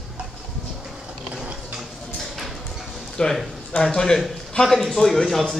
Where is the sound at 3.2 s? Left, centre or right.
Centre.